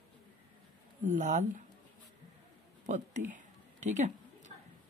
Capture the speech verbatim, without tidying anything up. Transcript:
लाल पत्ती, ठीक है।